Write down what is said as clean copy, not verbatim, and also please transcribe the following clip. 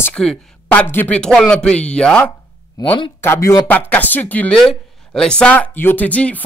Paske pa t gen petwòl nan peyi a, konprann, kabiran pa t ka sikile, lè sa, yo te di.